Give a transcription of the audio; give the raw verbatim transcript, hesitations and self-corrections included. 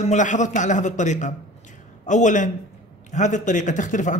ملاحظتنا على هذه الطريقة، أولا هذه الطريقة تختلف عن.